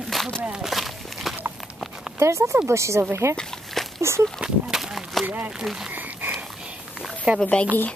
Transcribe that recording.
There's lots of bushes over here. Grab a baggie.